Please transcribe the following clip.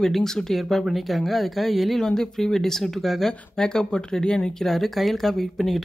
Wedding shoot ஏற்பாடு பண்ணியிருக்காங்க. அதுக்காக எழில் வந்து ப்ரீ வெட்டிங் ஷூட்டுக்காக மேக்கப் போட்டு ரெடியாக நிற்கிறாரு. கையிலுக்காக வெயிட் பண்ணிக்கிட்டு.